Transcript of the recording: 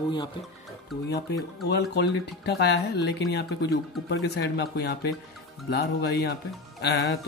यहाँ पे। तो यहाँ पे ओवरऑल क्वालिटी ठीक ठाक आया है, लेकिन यहाँ पे कुछ ऊपर के साइड में आपको यहाँ पे ब्लर होगा ही यहाँ पे।